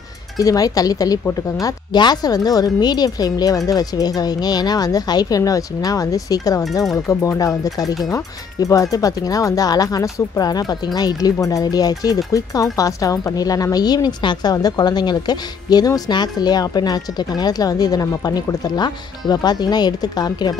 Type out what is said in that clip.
இது மாதிரி தள்ளி தள்ளி போட்டுக்கோங்க. கேஸை வந்து ஒரு மீடியம் ஃப்ளேம்லேயே வந்து வச்சு வேக வைங்க. ஏன்னா வந்து ஹை ஃப்ளேமில் வச்சிங்கன்னா வந்து சீக்கிரம் வந்து உங்களுக்கு போண்டா வந்து கருகிரும். இப்போ வந்து பார்த்திங்கன்னா வந்து அழகான சூப்பரான பார்த்திங்கன்னா இட்லி போண்டா ரெடி ஆயிடுச்சு. இது குயிக்காகவும் ஃபாஸ்ட்டாகவும் பண்ணிடலாம். நம்ம ஈவினிங் ஸ்நாக்ஸாக வந்து குழந்தைங்களுக்கு எதுவும் ஸ்நாக்ஸ் இல்லையா அப்படின்னு நினச்சிட்டு இருக்க நேரத்தில் வந்து இதை நம்ம பண்ணி கொடுத்துடலாம். இப்போ பார்த்திங்கன்னா எடுத்து காமிக்கிறேன்.